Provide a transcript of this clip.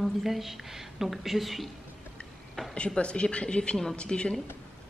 Mon visage. Donc je bosse, j'ai fini mon petit déjeuner.